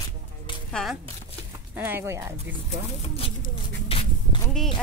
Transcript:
Ha? Ano, Kuya? Hindi.